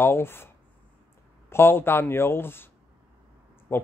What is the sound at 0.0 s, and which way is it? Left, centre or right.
Speech, left.